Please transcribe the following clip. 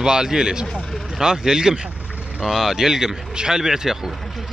البال ديال إيش؟ ها ديال القمح. ديال القمح. شحال بعت يا خويا؟